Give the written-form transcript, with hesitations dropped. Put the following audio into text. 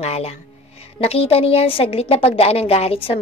Nga lang, nakita niya ang saglit na pagdaan ng galit sa